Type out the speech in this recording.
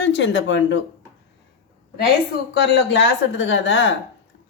చింతపండు. రైస్ కుక్కర్లో గ్లాస్ ఉంటుంది కదా,